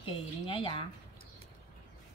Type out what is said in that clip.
Kỳ này nhá dạ.